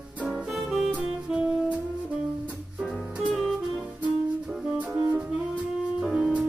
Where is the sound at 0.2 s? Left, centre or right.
Centre.